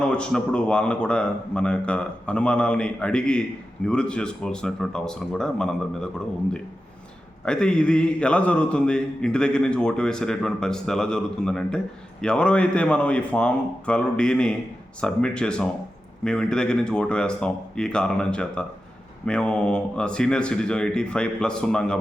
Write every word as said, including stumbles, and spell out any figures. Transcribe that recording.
వచ్చినప్పుడు వాళ్ళని కూడా మన యొక్క అనుమానాలని అడిగి నివృత్తి చేసుకోవాల్సినటువంటి అవసరం కూడా మనందరి మీద కూడా ఉంది. అయితే ఇది ఎలా జరుగుతుంది? ఇంటి దగ్గర నుంచి ఓటు వేసేటటువంటి పరిస్థితి ఎలా జరుగుతుందని అంటే, ఎవరైతే మనం ఈ ఫామ్ ట్వెల్వ్ డిని సబ్మిట్ చేసాం, మేము ఇంటి దగ్గర నుంచి ఓటు వేస్తాం ఈ కారణం చేత, మేము senior citizen eighty five plus ఉన్నాం కాబట్టి.